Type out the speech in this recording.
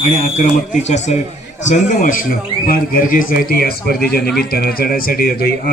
आणि आक्रमकतेचा संगम असणं फार गरजेचं आहे. ते या स्पर्धेच्या निमित्तानं चढायसाठी जातोय.